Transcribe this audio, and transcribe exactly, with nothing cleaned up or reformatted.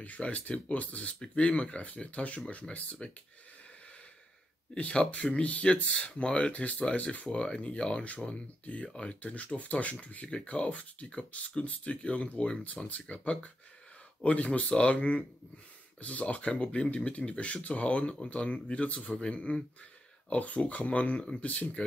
Ich weiß, Tempos, das ist bequem, man greift in die Tasche, man schmeißt sie weg. Ich habe für mich jetzt mal testweise vor einigen Jahren schon die alten Stofftaschentücher gekauft. Die gab's günstig irgendwo im zwanziger Pack. Und ich muss sagen, es ist auch kein Problem, die mit in die Wäsche zu hauen und dann wieder zu verwenden. Auch so kann man ein bisschen Geld